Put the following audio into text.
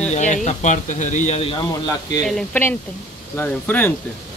Y esta parte sería, digamos, la que... El enfrente. La de enfrente.